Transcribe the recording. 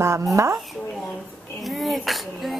Mama.